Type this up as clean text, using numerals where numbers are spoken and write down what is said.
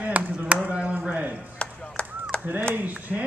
To the Rhode Island Reds. Today's champion.